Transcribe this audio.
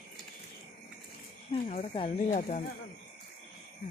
അവിടെ കറണ്ടില്ലാത്തതാണ്.